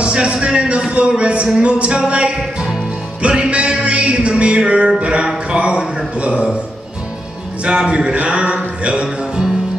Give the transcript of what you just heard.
Assessment in the fluorescent motel light. Bloody Mary in the mirror, but I'm calling her bluff. 'Cause I'm here and I'm hell enough.